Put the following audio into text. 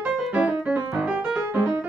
(no speech)